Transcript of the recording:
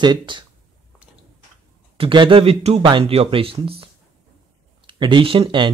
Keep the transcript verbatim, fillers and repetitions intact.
Set together with two binary operations, addition and.